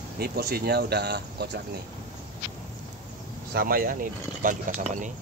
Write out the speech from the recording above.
Ini posisinya udah koclak nih. Sama ya, nih depan juga sama nih.